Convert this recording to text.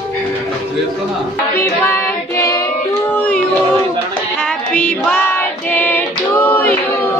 Happy birthday to you, happy birthday to you.